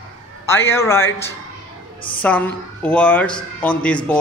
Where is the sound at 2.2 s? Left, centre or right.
Centre.